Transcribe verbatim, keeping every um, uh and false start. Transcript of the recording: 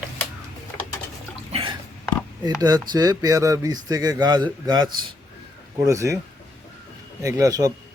এটা হচ্ছে পেয়ারার বীজ থেকে গাছ গাছ করেছি, এগুলা সব।